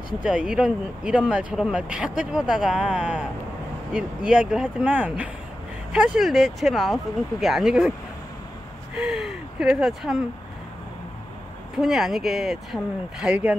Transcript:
진짜 이런 말 저런 말 다 끄집어다가 이야기를 하지만 사실 제 마음속은 그게 아니거든요. 그래서 참 본의 아니게 참 다 얘기한.